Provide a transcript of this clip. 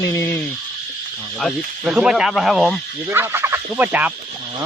นี่นี่นี่ เอาหยิบ แล้วคือมาจับนะครับผม หยิบเลยครับ คือมาจับ